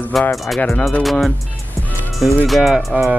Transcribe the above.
Vibe. I got another one. Here we got.